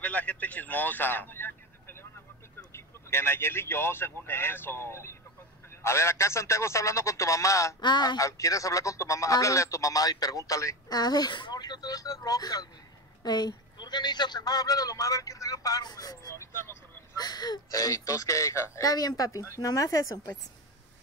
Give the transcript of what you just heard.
Ve la gente chismosa. Que Nayeli y yo, según eso. A ver, acá Santiago está hablando con tu mamá. Ah. ¿Quieres hablar con tu mamá? Háblale a tu mamá y pregúntale. A ver. No, ahorita te estas broncas, güey. Ey. Tú organízate, más, háblale a lo más a ver quién te haga paro, güey. Ahorita nos organizamos. Ey, entonces, ¿qué, hija? Está bien, papi. Nomás eso, pues.